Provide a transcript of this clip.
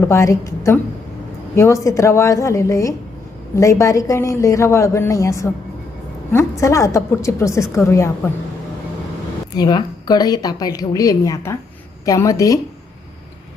बारीक एकदम व्यवस्थित रवाळ झालेलं आहे. लई बारीक आहे नाही, लई रवाळ पण नाही असं. हां, चला आता पुढची प्रोसेस करूया आपण. हे बघा, कढई तापायला ठेवली आहे मी आता. त्यामध्ये.